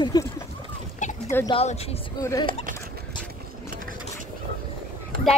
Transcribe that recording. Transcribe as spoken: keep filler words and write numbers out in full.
The Dollar Tree scooter.